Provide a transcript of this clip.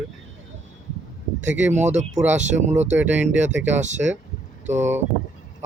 থেকেই মহাদেবপুর আসে, মূলত এটা ইন্ডিয়া থেকে আসে। তো।